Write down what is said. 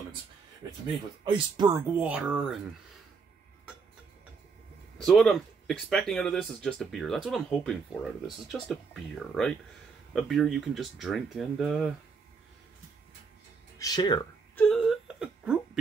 And it's made with iceberg water, and so what I'm expecting out of this is just a beer. That's what I'm hoping for out of this, is just a beer, right? A beer you can just drink and share. A group.